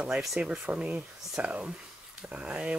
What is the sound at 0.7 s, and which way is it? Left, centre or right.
Speech, right.